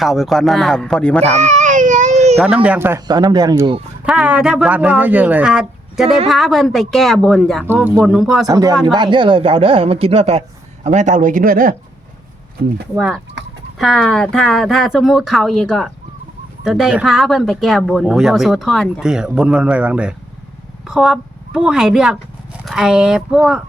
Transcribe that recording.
ข่าวไปก่อนนะครับ พอดีมาถามเอาน้ำแดงไปเอาน้ำแดงอยู่ ถ้าเพิ่น บ้าน บอก เยอะๆเลย อีกอาจจะได้พาเพิ่นไปแก้บนจ้ะเพราะบนหลวงพ่อโส น้ำแดงอยู่บ้าน ธรไว้ เยอะเลยไปเอาเด้อมากินด้วยไปเอามาให้ตาหลวยกินด้วยเด้อ ว่า ถ้าสมมุติเขาอีกก็ จะได้พาเพิ่นไปแก้บนหลวงพ่อโสธรจ้ะ ที่บนมันไว้วางเด้อ เพราะว่าปู่ให้เลือกไอ้ปู่